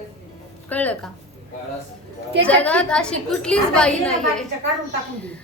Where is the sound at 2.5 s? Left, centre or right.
Centre.